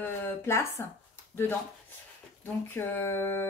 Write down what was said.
place dedans. Donc,